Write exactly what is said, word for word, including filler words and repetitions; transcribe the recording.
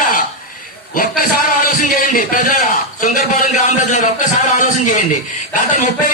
ఒక్కసారి ఆలోచన చేయండి ప్రజల, సుంకరపాలెం గ్రామ ప్రజలు ఒక్కసారి ఆలోచన చేయండి. గత ముప్పై.